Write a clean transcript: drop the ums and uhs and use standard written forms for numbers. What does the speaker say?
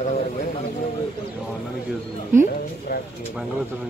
ம்.